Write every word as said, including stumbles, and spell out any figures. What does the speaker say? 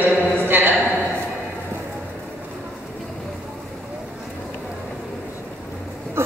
Stand up.